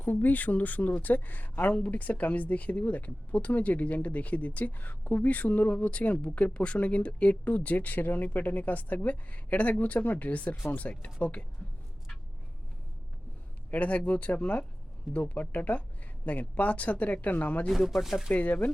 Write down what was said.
খুবই সুন্দর সুন্দর হচ্ছে আড়ং বুটিক্সের কামিজ দেখিয়ে দিব। দেখেন প্রথমে যে ডিজাইনটা দেখিয়ে দিচ্ছি, খুবই সুন্দরভাবে হচ্ছে এখানে বুকের পোর্শনে কিন্তু A to Z sherwani প্যাটার্নে কাজ থাকবে। এটা থাকবে হচ্ছে আপনার ড্রেসের ফ্রন্ট সাইডটা। ওকে, এটা থাকবে হচ্ছে আপনার দোপাট্টাটা। দেখেন 5 হাতের একটা নামাজি দোপাট্টা পেয়ে যাবেন।